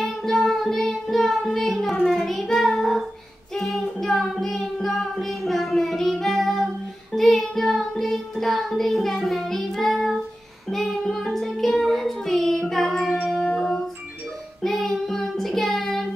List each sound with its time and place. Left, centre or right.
0.0 s music: centre
2.0 s child singing: centre
10.7 s music: centre
14.6 s child singing: centre